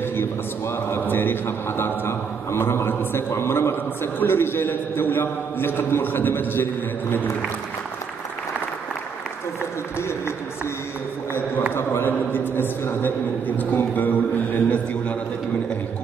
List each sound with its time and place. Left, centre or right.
0.1 s a man's voice: left
9.9 s speech: left
11.7 s a sound: left